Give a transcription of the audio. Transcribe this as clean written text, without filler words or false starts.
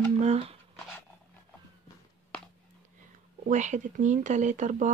1 2 3 4.